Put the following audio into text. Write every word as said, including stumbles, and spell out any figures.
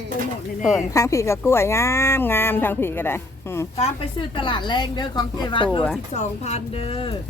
โปรโมทแน่ เพิ่นทางพี่ก็กล้วยงามงามทางพี่ก็ได้อืม ๆตามไปซื้อตลาดแรงเด้อของเจวัดโลสิบสองพันเด้อ